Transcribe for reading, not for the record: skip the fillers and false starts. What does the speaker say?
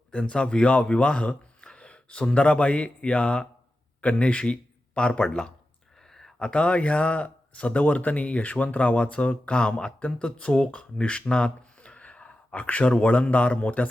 त्यांचा विवाह सुंदराबाई या कन्येशी पार पडला. आता ह्या सदवर्तनी यशवंतरावाचं काम अत्यंत चोख, निष्णात, अक्षर वळणदार, मोत्या.